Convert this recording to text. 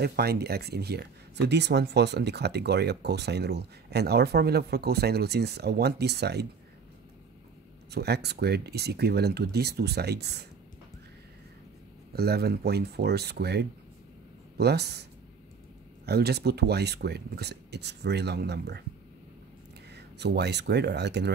I find the x in here? So this one falls on the category of cosine rule. And our formula for cosine rule, since I want this side, so x squared is equivalent to these two sides, 11.4 squared plus, I will just put y squared because it's very long number. So y squared, or I can